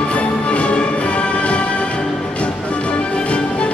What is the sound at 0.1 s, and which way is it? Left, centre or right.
Music, left.